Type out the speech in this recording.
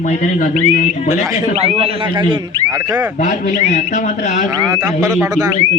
मैदानी गाजवली आहेत. बलाढ्य असं लाईव्ह वाले ना काय अजून अडख. बाद वेळा आता मात्र आज हा, थांब, परत पाठवता. दिवस.